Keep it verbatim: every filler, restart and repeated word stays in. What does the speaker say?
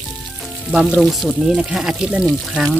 บำรุงสูตรนี้นะคะ อาทิตย์ละหนึ่งครั้ง